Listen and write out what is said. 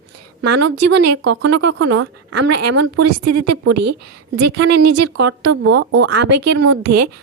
মানব জীবনে কখনো কখনো আমরা এমন পরিস্থিতিতে পড়ি যেখানে নিজের কর্তব্য ও আবেগের মধ্যে।